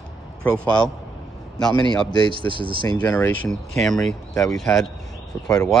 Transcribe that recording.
Profile. Not many updates. This is the same generation Camry that we've had for quite a while.